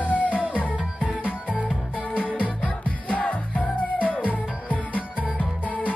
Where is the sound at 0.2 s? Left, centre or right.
Right.